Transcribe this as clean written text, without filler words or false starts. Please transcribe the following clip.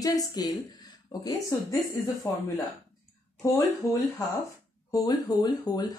Scale. Okay, so this is the formula: whole, whole, half, whole, whole, whole,